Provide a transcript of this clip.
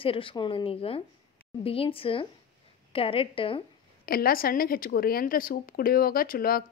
ಸೇರಿಸ್ಕೊಳ್ಳೋಣ. ಈಗ beans, carrot ಎಲ್ಲ ಸಣ್ಣಗೆ ಹೆಚ್ಕೋರಿ, ಅಂದ್ರೆ ಸೂಪ್ ಕುಡಿಯುವಾಗ ಚಲೋ.